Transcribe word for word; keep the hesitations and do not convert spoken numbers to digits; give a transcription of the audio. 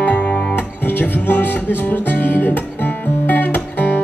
Dar ce frumoasă despărțire.